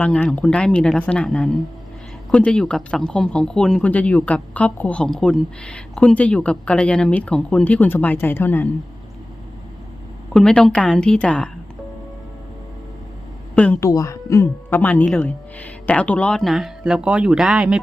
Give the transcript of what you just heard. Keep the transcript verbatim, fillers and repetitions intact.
ลังงานของคุณได้มีในลักษณะนั้น คุณจะอยู่กับสังคมของคุณ คุณจะอยู่กับครอบครัวของคุณ คุณจะอยู่กับกัลยาณมิตรของคุณที่คุณสบายใจเท่านั้น คุณไม่ต้องการที่จะ เปลืองตัว อืม ประมาณนี้เลย แต่เอาตัวรอดนะ แล้วก็อยู่ได้ไม่